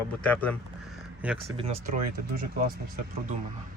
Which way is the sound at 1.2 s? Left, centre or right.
Centre.